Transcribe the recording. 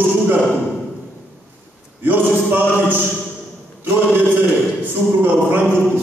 Stuttgartu. Josip Spahić, troje djece, supruga u Frankfurtu.